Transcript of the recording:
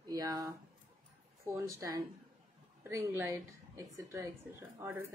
या phone stand, ring light, etcetera etcetera order.